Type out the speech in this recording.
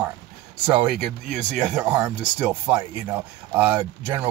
So he could use the other arm to still fight, you know. General